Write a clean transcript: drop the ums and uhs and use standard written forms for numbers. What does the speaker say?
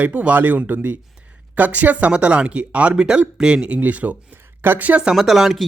వైపు వాలి ఉంటుంది. కక్ష్య సమతలానికి, ఆర్బిటల్ ప్లేన్ ఇంగ్లీష్లో, కక్ష్య సమతలానికి.